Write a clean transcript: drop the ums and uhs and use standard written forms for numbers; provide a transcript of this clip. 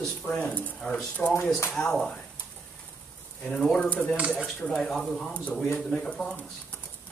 Friend, our strongest ally. And in order for them to extradite Abu Hamza, we had to make a promise.